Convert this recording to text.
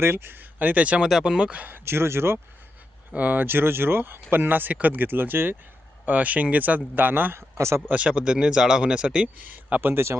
आणि त्याच्यामध्ये आपण मग 0 0 0 0 50 हे खत घेतलं, जे शेंगेचा दाणा अशा पद्धतीने जाडा होण्यासाठी आपण त्याच्यामध्ये.